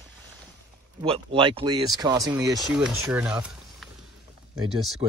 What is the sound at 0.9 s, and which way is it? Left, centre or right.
Speech, centre.